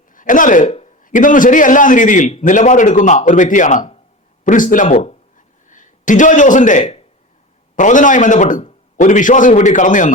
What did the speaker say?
എന്നാൽ ഇതൊന്നും ശരിയല്ല എന്ന രീതിയിൽ നിലപാടെടുക്കുന്ന ഒരു വ്യക്തിയാണ് പ്രിൻസ് നിലമ്പൂർ. ടിജോ ജോസിന്റെ പ്രവചനവുമായി ബന്ധപ്പെട്ട് ഒരു വിശ്വാസി വീട്ടിൽ കടന്നു ചെന്ന്.